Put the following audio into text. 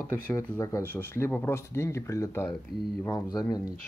Ты все это заказываешь. Либо просто деньги прилетают, и вам взамен ничего.